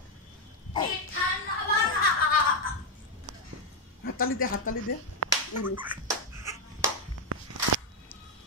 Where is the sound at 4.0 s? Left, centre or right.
Left.